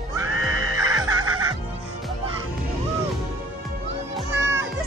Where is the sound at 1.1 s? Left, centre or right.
Right.